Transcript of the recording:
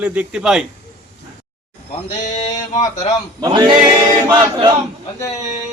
দেখতে পাই। বন্দে মাতরম। বন্দে মাতরম। বন্দে।